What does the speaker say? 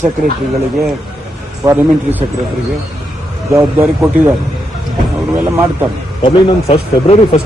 ಸೆಕ್ರೆಟರಿಗಳಿಗೆ, parliamentary ಸೆಕ್ರೆಟರಿಗೆ ಜವಾಬ್ದಾರಿ ಕೊಟ್ಟಿದ್ದಾರೆ. ಅವರು ಎಲ್ಲ ಮಾಡ್ತಾರೆ. ಪ್ರಾಬ್ಲಿ ನಾನು ಫೆಬ್ರವರಿ 1.